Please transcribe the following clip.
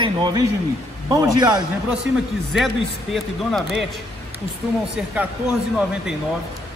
Hein, Juninho? Pão de alho, gente, aproxima aqui, Zé do Espeto e Dona Bete costumam ser R$ 14,99.